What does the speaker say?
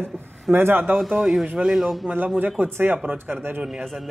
मैं जाता हूँ तो यूजुअली लोग मतलब मुझे खुद से ही अप्रोच करते हैं जूनियर्स, एंड।